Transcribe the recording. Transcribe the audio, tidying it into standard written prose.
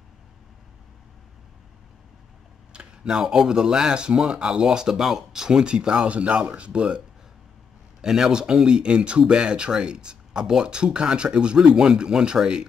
Now, over the last month, I lost about $20,000, and that was only in two bad trades. I bought two contracts. It was really one trade.